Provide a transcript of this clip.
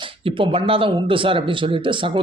இப்போ பண்ணாதான் உண்டு சார் அப்படின்னு சொல்லிட்டு.